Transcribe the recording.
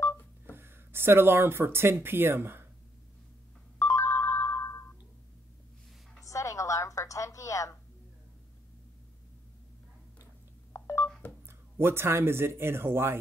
Set alarm for 10 p.m. Setting alarm for 10 p.m. What time is it in Hawaii?